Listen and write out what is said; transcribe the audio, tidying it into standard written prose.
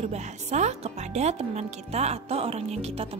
Berbahasa kepada teman kita atau orang yang kita temui.